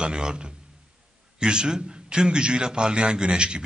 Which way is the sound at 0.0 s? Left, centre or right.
Right.